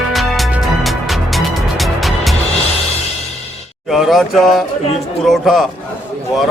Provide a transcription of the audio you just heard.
शहराचा वीज पुरवठा.